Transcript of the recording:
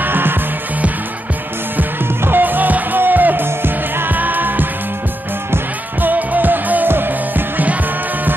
Oh, oh, oh, oh, oh, oh.